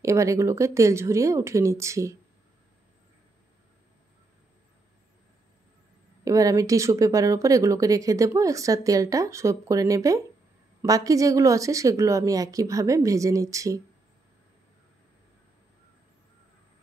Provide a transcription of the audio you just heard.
এবার এগুলোকে তেল ঝরিয়ে উঠিয়ে নিচ্ছি। এবার আমি টিস্যু পেপারের ওপর এগুলোকে রেখে দেবো, এক্সট্রা তেলটা সোপ করে নেবে। বাকি যেগুলো আছে সেগুলো আমি একইভাবে ভেজে নিচ্ছি।